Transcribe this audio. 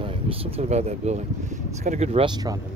There's something about that building. It's got a good restaurant in